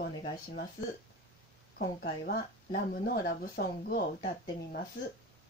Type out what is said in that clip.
お願いします。今回はラムのラブソングを歌ってみます。